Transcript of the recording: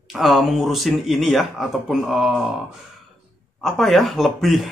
mengurusin ini ya, ataupun apa ya, lebih